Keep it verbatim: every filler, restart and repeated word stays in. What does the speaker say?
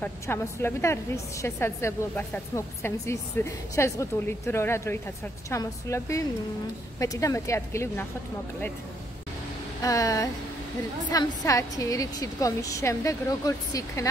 ვართ ჩამოსულები და რის შესაძლებლობასაც მოგვცემს ის შეზღუდული დრო, რა დროითაც ვართ ჩამოსულები, მეტი და მეტი ადგილი ვნახოთ მოკლედ. აა სამი საათი რიგში დგომის შემდეგ, როგორც იქნა.